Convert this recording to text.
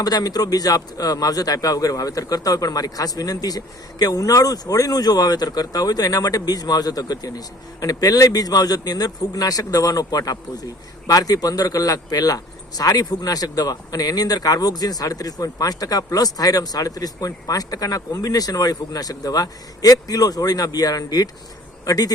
બધા મિત્રો બીજ માવજત આપ્યા વગર વાવેતર કરતા હોય, પણ મારી ખાસ વિનંતી છે કે ઉનાળુ છોડીનું જો વાવેતર કરતા હોય તો એના માટે બીજ માવજત અગત્યની છે. અને પહેલા બીજ માવજતની અંદર ફૂગનાશક દવાનો પટ આપવો જોઈએ. 12થી 15 કલાક પહેલા સારી ફૂગનાશક દવા અને એની અંદર કાર્બોક્સિન 37.5% પ્લસ થાયરમ 37.5%ના કોમ્બિનેશનવાળી ફૂગનાશક દવા 1 કિલો છોડીના બિયારણ દીઠ 2.5થી